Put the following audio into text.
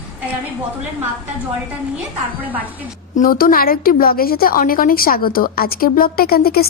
তাই আমি বোতলের মাপটা জলটা নিয়ে তারপরে বাটিতে। নতুন আরো একটি ব্লগের সাথে অনেক অনেক স্বাগত। আজকের ব্লগটা এখান থেকে।